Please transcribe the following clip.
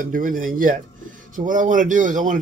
Do anything yet. So what I want to do is I want to